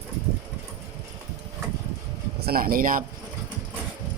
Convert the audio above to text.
ลักษณะนี้นะครับ